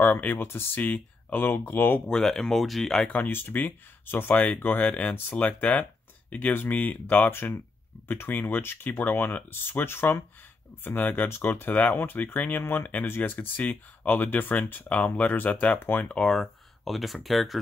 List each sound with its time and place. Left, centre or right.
0.0 s speech: left
0.7 s speech: left
2.0 s speech: centre
3.1 s speech: left
15.8 s speech: left
16.3 s speech: centre